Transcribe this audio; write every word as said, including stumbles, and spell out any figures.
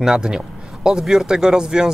Nad nią. Odbiór tego rozwiązania.